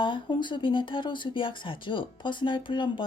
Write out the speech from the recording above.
홍수빈의 타로 수비학 4주 퍼스널 플럼버.